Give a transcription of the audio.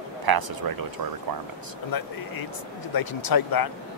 passes regulatory requirements. And they can take that